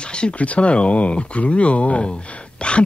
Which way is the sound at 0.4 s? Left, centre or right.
Left.